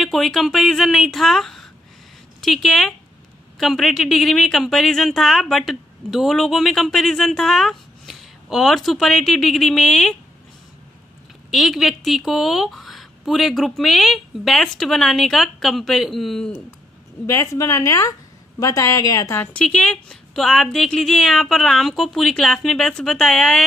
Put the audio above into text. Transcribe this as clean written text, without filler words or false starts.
कोई कंपैरिजन नहीं था, ठीक है। कंपैरेटिव डिग्री में कंपैरिजन था बट दो लोगों में कंपैरिजन था, और सुपरलेटिव डिग्री में एक व्यक्ति को पूरे ग्रुप में बेस्ट बनाने का बेस्ट बनाना बताया गया था, ठीक है। तो आप देख लीजिए यहाँ पर राम को पूरी क्लास में बेस्ट बताया है।